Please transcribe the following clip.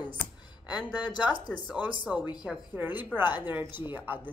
And Justice also, we have here Libra energy at the